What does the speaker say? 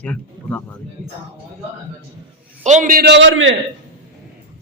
Gel odaklanayım. 10.000 lira var mı?